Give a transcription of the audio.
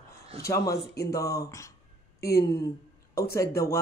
The chamas in outside the world.